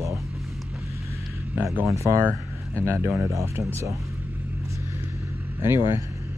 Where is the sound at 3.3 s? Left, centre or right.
Right.